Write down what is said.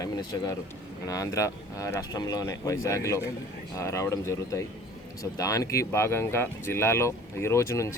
Prime minister గారు మన ఆంధ్ర రాష్ట్రంలోనే వైజాగ్లో రావడం జరుగుతాయి. సో దానికి భాగంగా జిల్లాలో ఈ రోజు నుంచి.